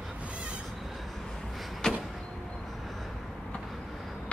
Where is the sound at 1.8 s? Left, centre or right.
Centre.